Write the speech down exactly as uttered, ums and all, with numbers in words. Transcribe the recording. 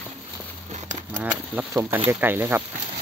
มารับชมกันไกลๆเลยครับ